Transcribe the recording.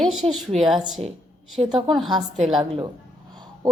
সে শুয়ে আছে। সে তখন হাসতে লাগলো।